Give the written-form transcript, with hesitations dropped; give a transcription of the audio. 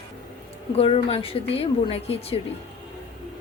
গরুর মাংস দিয়ে বোনা খিচুড়ি।